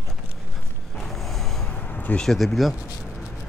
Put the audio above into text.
Widzieliście debila?